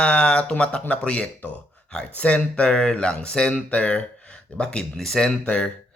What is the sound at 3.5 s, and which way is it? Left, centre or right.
Speech, left.